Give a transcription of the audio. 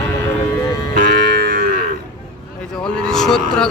এই যে অলরেডি 70,000।